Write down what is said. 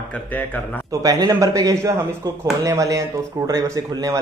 करते हैं करना। तो पहले नंबर पे गाइस जो हम इसको खोलने वाले हैं, तो स्क्रू ड्राइवर से खुलने वाला।